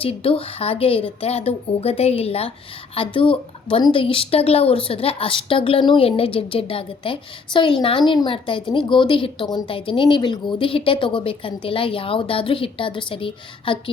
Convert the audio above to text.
ಜಿಡ್ಡು ಹಾಗೇ ಇರುತ್ತೆ, ಅದು ಹೋಗೋದೇ ಇಲ್ಲ. ಅದು ಒಂದು ಇಷ್ಟಗಲ ಒರೆಸಿದ್ರೆ ಅಷ್ಟಗ್ಲನೂ ಎಣ್ಣೆ ಜಿಡ್ಡು ಜಿಡ್ಡಾಗುತ್ತೆ. ಸೊ ಇಲ್ಲಿ ನಾನೇನು ಮಾಡ್ತಾಯಿದ್ದೀನಿ, ಗೋಧಿ ಹಿಟ್ಟು ತೊಗೊತಾ ಇದ್ದೀನಿ. ನೀವು ಇಲ್ಲಿ ಗೋಧಿ ಹಿಟ್ಟೇ ತೊಗೋಬೇಕಂತಿಲ್ಲ, ಯಾವುದಾದ್ರೂ ಹಿಟ್ಟಾದರೂ ಸರಿ, ಅಕ್ಕಿ.